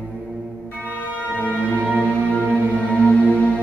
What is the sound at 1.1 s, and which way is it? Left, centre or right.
Music, left.